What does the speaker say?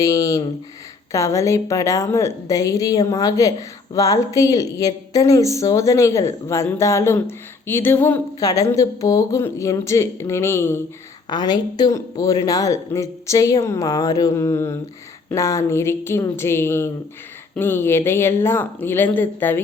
கவலைப்படாமல் தைரியமாக வாழ்க்கையில் எத்தனை சோதனைகள் வந்தாலும் இதுவும் கடந்து போகும் என்று நினை. அனைத்தும் ஒரு நாள் நிச்சயம் மாறும். நான் இருக்கின்றேன். நீ எதையெல்லாம் இழந்து தவி.